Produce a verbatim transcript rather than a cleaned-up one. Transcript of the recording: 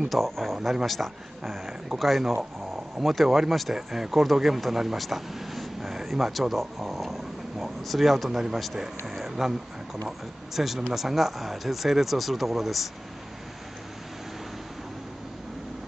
となりました。ごかいの表終わりまして、コールドゲームとなりました。今ちょうどもうスリーアウトになりまして、ランこの選手の皆さんが整列をするところです。